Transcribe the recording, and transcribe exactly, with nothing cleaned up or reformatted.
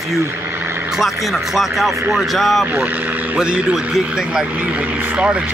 You clock in or clock out for a job, or whether you do a gig thing like me, when you start a